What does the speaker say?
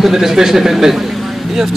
Небезпечні предмети. Я в